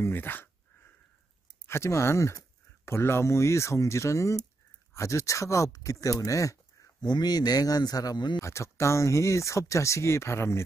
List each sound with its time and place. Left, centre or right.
0.0 s speech: left
1.7 s speech: left
7.0 s a man's voice: left
8.4 s speech: left